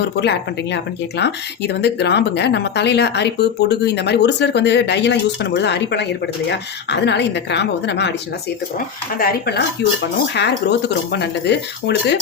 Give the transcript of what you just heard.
ஒரு பொருள் ஆட் பண்ணுறீங்களா அப்படின்னு கேட்கலாம். இது வந்து கிராம்புங்க. நம்ம தலையில் அரிப்பு, பொடுகு இந்த மாதிரி ஒரு சிலருக்கு வந்து டையெல்லாம் யூஸ் பண்ணும்பொழுது அரிப்பெல்லாம் ஏற்படுது இல்லையா, அதனால இந்த கிராம்பை வந்து நம்ம அடிஷ்னலாக சேர்த்துக்கிறோம். அந்த அரிப்பெல்லாம் க்யூர் பண்ணும். ஹேர் க்ரோத்துக்கு ரொம்ப நல்லது. உங்களுக்கு.